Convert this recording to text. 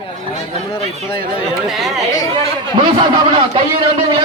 முழுசா சாப்பிடணும். கையில வந்து.